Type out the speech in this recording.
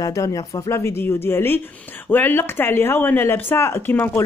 Dernière fois في la vidéo ديالي وعلقت عليها وأنا لابسه كيما نقول.